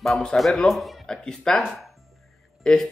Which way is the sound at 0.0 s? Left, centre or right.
Centre.